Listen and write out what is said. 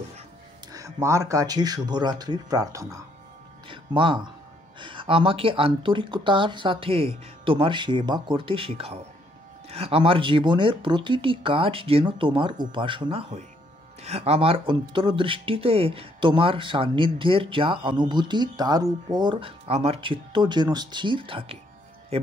মার কাছে শুভরাত্রির প্রার্থনা। মা, আমাকে আন্তরিকতার সাথে তোমার সেবা করতে শেখাও। আমার জীবনের প্রতিটি কাজ যেন তোমার উপাসনা হয়। আমার অন্তর্দৃষ্টিতে তোমার সান্নিধ্যের যা অনুভূতি, তার উপর আমার চিত্ত যেন স্থির থাকে।